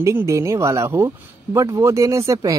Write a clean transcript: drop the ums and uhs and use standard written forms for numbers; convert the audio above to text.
देने वाला हूँ। बट वो देने से पहले।